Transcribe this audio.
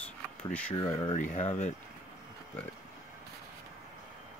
Pretty sure I already have it, but.